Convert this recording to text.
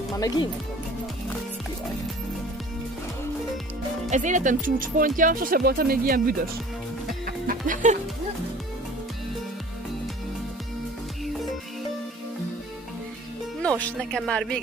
Már megint? Ez életem csúcspontja, sose voltam még ilyen büdös. Nos, nekem már vége.